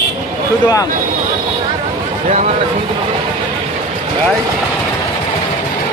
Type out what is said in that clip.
শুধু আম। ভাই।